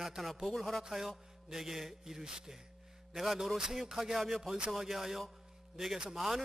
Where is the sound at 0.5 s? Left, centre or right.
Centre.